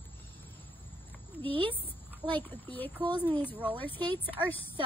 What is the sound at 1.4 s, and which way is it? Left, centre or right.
Speech, centre.